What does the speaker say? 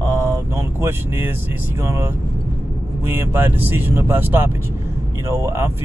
The only question is, is he gonna win by decision or by stoppage? You know,